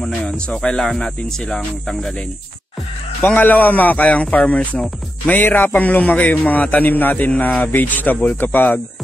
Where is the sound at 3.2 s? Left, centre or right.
Left.